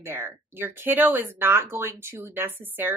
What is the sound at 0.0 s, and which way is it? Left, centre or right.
A woman's voice, right.